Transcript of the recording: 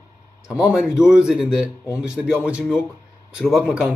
Tamamen video özelinde. Onun dışında bir amacım yok. Kusura bakma kanka.